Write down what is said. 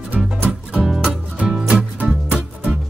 (no speech)